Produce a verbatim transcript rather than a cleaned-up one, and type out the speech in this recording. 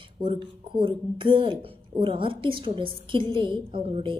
ஒரு ஒரு கேர்ள், ஒரு ஆர்டிஸ்டோட ஸ்கில்லே அவங்களுடைய.